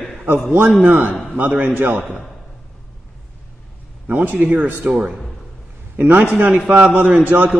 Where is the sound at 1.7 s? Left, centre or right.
Right.